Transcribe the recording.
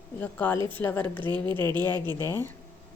ಈಗ cauliflower gravy ರೆಡಿಯಾಗಿದೆ.